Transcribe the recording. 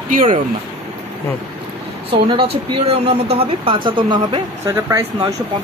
পিওরের ওড়না। সো ওনাটা হচ্ছে পিওরের ওনার মধ্যে হবে, 5 হাত ওড়না হবে। সো এটা প্রাইস 950।